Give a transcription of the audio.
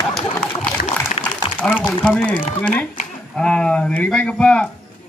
Aro bon·kame, singani, re·baenggipa.